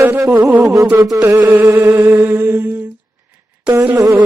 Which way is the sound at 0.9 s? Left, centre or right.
Right.